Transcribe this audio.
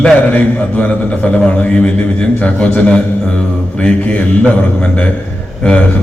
എല്ലാവരുടെയും അധ്വാനത്തിന്റെ ഫലമാണ് ഈ വലിയ വിജയം. ചാക്കോച്ചന്, പ്രിയയ്ക്ക്, എല്ലാവർക്കും എന്റെ.